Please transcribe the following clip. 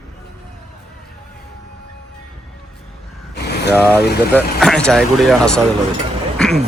രാവിലത്തെ ചായക്കുടിയിലാണ് അസാദ് ഉള്ളത്.